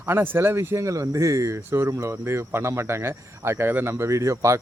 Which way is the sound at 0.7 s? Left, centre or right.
Right.